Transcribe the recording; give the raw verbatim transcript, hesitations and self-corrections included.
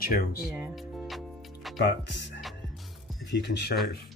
Chills. Yeah. But if you can show.